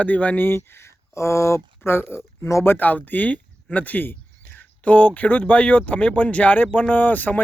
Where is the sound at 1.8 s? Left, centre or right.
Left.